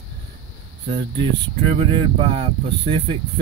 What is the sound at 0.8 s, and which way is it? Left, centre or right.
Speech, centre.